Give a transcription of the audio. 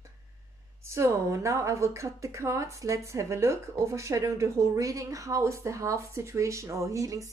So now I will cut the cards. Let's have a look. Overshadowing the whole reading. How is the health situation or healing